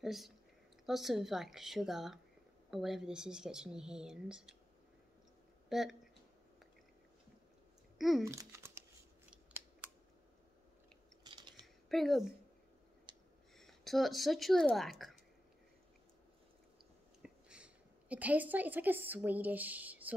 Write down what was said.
There's lots of like sugar or whatever this is gets in your hands. But, pretty good. So it's literally like, it tastes like, it's like a Swedish sort